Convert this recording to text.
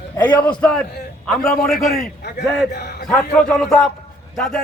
এই অবস্থায় আমরা মনে করি যে ছাত্র জনতা যাদের।